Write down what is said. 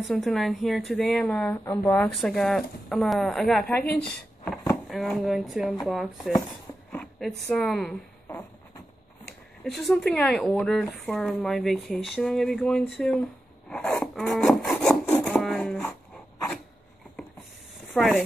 729 here. Today I'm a unbox. I got a package, and I'm going to unbox it. It's just something I ordered for my vacation I'm gonna be going to on Friday.